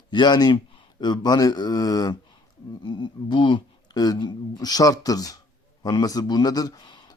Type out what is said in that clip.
Yani hani bu şarttır. Hani mesela bu nedir?